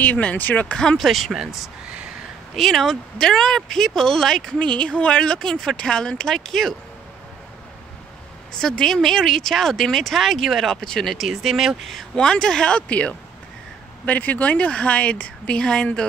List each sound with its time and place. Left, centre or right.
0.0 s a woman's voice: left
0.7 s speech: centre
0.9 s speech: centre
4.6 s speech: centre
8.5 s a woman's voice: centre